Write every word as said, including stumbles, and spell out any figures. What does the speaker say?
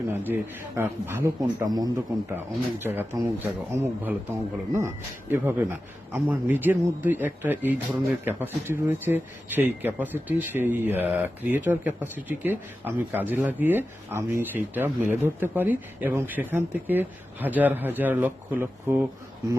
না যে ভালো কোনটা মন্দ কোনটা, অমুক জায়গা তমুক জায়গা, অমুক ভালো তমুক ভালো, না, এভাবে না। আমার নিজের মধ্যেই একটা এই ধরনের ক্যাপাসিটি রয়েছে, সেই ক্যাপাসিটি, সেই ক্রিয়েটার ক্যাপাসিটিকে আমি কাজে লাগিয়ে আমি সেইটা মেলে ধরতে পারি এবং সেখান থেকে হাজার হাজার লক্ষ লক্ষ।